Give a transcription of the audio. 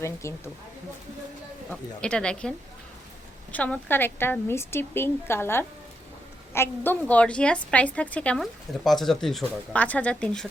কিন্তু। এটা দেখেন, চমৎকার একটা মিষ্টি পিঙ্ক কালার, একদম গর্জিয়াস। প্রাইস থাকছে কেমন? এটা 5300 টাকা। 5300।